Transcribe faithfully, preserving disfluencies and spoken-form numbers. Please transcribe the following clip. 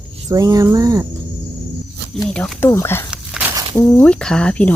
สวยงามมาก นี่ดอกตูมค่ะ อุ้ยขาพี่น้อง